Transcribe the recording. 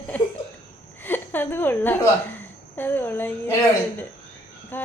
അത് കൊള്ളാം, അത് കൊള്ളാം. ഇങ്ങോട്ട് വാ.